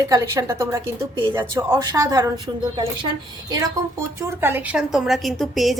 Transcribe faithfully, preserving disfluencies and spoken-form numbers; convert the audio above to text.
কালেকশনটা তোমরা কিন্তু পেয়ে যাচ্ছ। অসাধারণ সুন্দর কালেকশন। এরকম প্রচুর কালেকশন তোমরা কিন্তু পেয়ে।